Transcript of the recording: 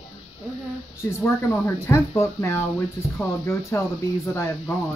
Mm-hmm. She's working on her 10th book now, which is called Go Tell the Bees That I Have Gone.